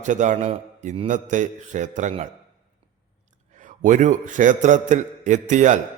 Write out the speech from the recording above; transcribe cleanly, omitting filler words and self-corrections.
ാണ് ഇന്നത്തെ ക്ഷേത്രങ്ങൾ. ഒരു ക്ഷേത്രത്തിൽ എത്തിയാൽ.